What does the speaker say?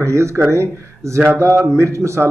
परहेज़ करें, ज़्यादा मिर्च मसाला।